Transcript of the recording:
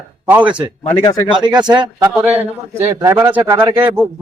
পাওয়া গেছে। মালিক আছে এখানে? মালিক আছে, তারপরে যে ড্রাইভার আছে, ড্রাইভারকে।